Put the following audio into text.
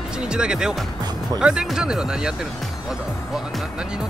一日だけ出ようかな。ハヤテングチャンネルは何やってるんですか？わざわざ何の。